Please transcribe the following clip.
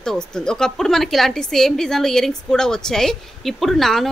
వస్తుంది. ఒకప్పుడు మనకి ఇలాంటి సేమ్ డిజైన్లో ఇయర్ రింగ్స్ కూడా వచ్చాయి. ఇప్పుడు నానో.